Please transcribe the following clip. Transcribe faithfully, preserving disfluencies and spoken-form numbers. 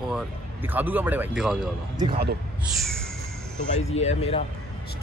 और दिखा दूंगा बड़े भाई, दिखा दो दिखा दो दिखा दो। तो गाइस ये है मेरा।